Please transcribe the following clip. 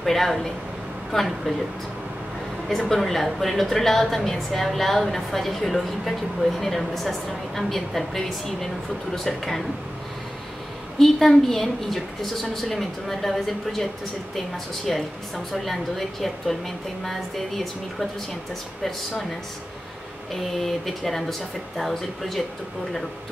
Irrecuperable con el proyecto. Eso por un lado. Por el otro lado, también se ha hablado de una falla geológica que puede generar un desastre ambiental previsible en un futuro cercano. Y también, y yo creo que estos son los elementos más graves del proyecto, es el tema social. Estamos hablando de que actualmente hay más de 10.400 personas declarándose afectados del proyecto por la ruptura.